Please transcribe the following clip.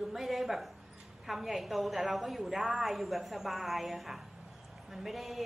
ไม่ได้แบบทำใหญ่โตแต่เราก็อยู่ได้อยู่แบบสบายอะค่ะ มันไม่ได้